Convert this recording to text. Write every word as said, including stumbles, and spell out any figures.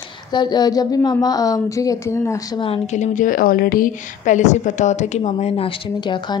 जब भी मामा मुझे कहती है ना नाश्ता बनाने के लिए, मुझे ऑलरेडी पहले से पता होता है कि मामा ने नाश्ते में क्या खाना।